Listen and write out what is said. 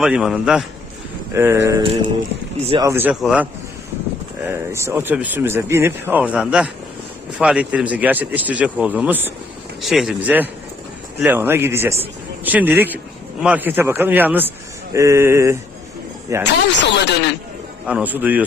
Havalimanında bizi alacak olan işte otobüsümüze binip oradan da faaliyetlerimizi gerçekleştirecek olduğumuz şehrimize Leon'a gideceğiz. Şimdilik markete bakalım. Yalnız yani Tam sola dönün. Anonsu duyuyorsunuz.